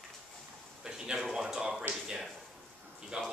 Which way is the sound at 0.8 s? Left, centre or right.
Centre.